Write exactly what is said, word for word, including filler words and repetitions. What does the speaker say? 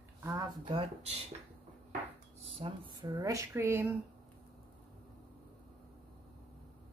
I've got some fresh cream.